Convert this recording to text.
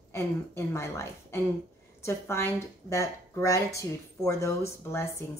in my life, and to find that gratitude for those blessings.